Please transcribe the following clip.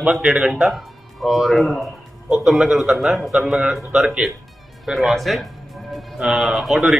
लगभग 1.5 घंटा। और उत्तम नगर उतरना है, उत्तम नगर उतर के फिर वहाँ से ऑटो।